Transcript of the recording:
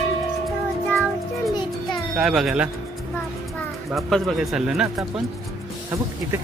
काय बघायला? बाप्पाच बघायला चाललो ना आता आपण. हा बघ इथे.